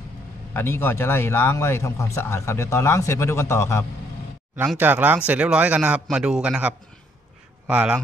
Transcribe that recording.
อันนี้ก็จะไล่ล้างไล่ทำความสะอาดครับเดี๋ยวตอนล้างเสร็จมาดูกันต่อครับ หลังจากล้างเสร็จเรียบร้อยกันนะครับ มาดูกันนะครับ ว่าล้าง